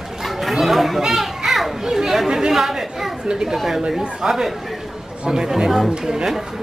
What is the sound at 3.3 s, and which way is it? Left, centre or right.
Speech, centre.